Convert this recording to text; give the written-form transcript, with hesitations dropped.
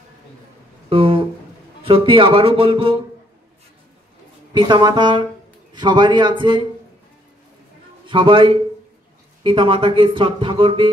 তো সত্যি আবারও বলবো, পিতামাতা সবারই আছে, সবাই পিতামাতাকে শ্রদ্ধা করবে।